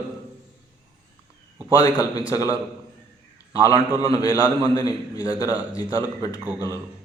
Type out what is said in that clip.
ఉపాధి కల్పించగలరు. నాలాంటి వాళ్ళను వేలాది మందిని మీ దగ్గర జీతాలకు పెట్టుకోగలరు.